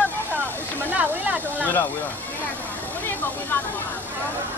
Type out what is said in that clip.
多少？什么辣？微辣、中辣？微辣，微辣。微辣。我这个微辣的吧。